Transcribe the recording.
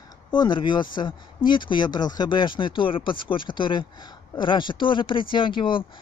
Он рвется. Нитку я брал хэбэшную тоже под скотч, который раньше тоже притягивал.